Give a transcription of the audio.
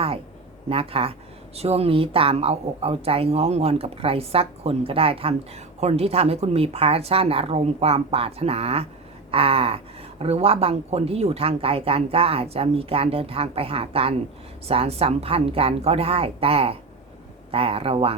นะคะช่วงนี้ตามเอาอกเอาใจง้องอนกับใครสักคนก็ได้ทำคนที่ทำให้คุณมี passion อารมณ์ความปรารถนา หรือว่าบางคนที่อยู่ทางไกลกันก็อาจจะมีการเดินทางไปหากัน สานสัมพันธ์กันก็ได้แต่ระวัง